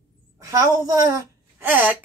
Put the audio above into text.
How the heck?